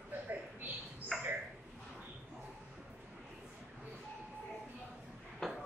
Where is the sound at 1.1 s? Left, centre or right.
Centre.